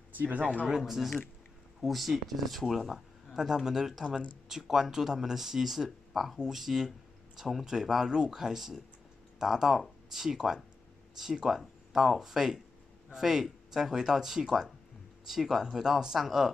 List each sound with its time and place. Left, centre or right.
0.2 s speech: right
0.7 s speech: centre